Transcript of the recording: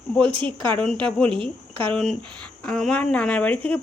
বলছি কারণটা বলি, কারণ আমার নানার বাড়ি থেকে।